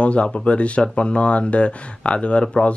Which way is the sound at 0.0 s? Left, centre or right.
Left.